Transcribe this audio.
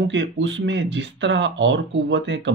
क्योंकि उसमें जिस तरह और कुव्वतें।